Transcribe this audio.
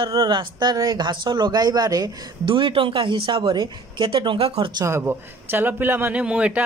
ରାସ୍ତାରେ ଘାସ ଲଗାଇବାରେ 2 ଟଙ୍କା ହିସାବରେ କେତେ ଟଙ୍କା ଖର୍ଚ୍ଚ ହେବ? ଚାଲ ପିଲାମାନେ, ମୁଁ ଏଟା।